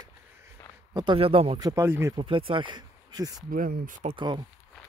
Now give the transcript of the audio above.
No to wiadomo, klepali mnie po plecach, wszyscy byłem spoko.